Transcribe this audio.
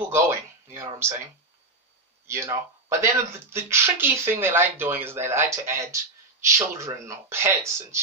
Going, you know what I'm saying? You know, but then the tricky thing they like doing is they like to add children or pets and